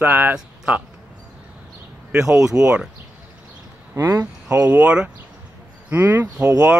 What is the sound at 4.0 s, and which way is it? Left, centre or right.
Speech, right.